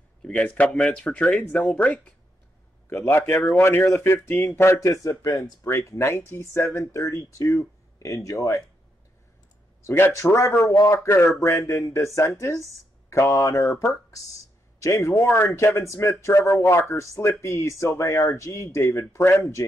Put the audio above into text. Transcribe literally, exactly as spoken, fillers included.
Give you guys a couple minutes for trades, then we'll break. Good luck, everyone. Here are the fifteen participants. Break ninety-seven thirty-two. Enjoy. So we got Trevor Walker, Brandon DeSantis, Connor Perks, James Warren, Kevin Smith, Trevor Walker, Slippy, Sylvain R G, David Prem, James.